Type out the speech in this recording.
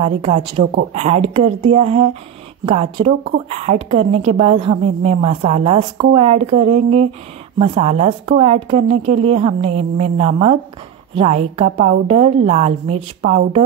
सारी गाजरों को ऐड कर दिया है। गाजरों को ऐड करने के बाद हम इनमें मसालास को ऐड करेंगे। मसालास को ऐड करने के लिए हमने इनमें नमक, राई का पाउडर, लाल मिर्च पाउडर।